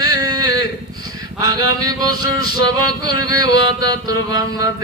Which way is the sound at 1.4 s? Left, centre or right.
Centre.